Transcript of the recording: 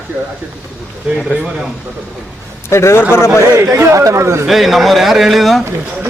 Driver ಬರ್ರಪ್ಪ, ಏಯ್, ಆಟ ಮಾಡಿದ್ರೆ. ಏಯ್, ನಮ್ಮವ್ರು ಯಾರು ಹೇಳಿದ?